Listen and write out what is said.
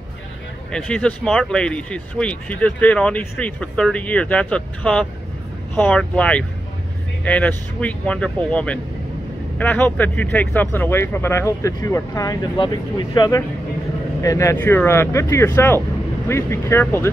And she's a smart lady. She's sweet. She's just been on these streets for 30 years. That's a tough, hard life. And a sweet, wonderful woman. And I hope that you take something away from it. I hope that you are kind and loving to each other and that you're good to yourself. Please be careful. This